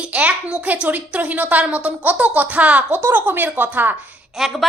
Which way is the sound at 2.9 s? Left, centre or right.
Right.